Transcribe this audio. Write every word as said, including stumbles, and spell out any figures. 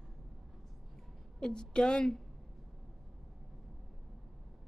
It's done.